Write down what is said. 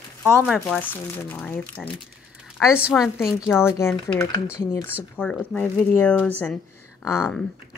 All my blessings in life. And I just want to thank y'all again for your continued support with my videos, and